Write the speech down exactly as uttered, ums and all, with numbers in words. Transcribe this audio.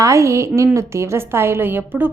సాయి నిన్ను తీవ్రస్థాయిలో ఎప్పుడూ.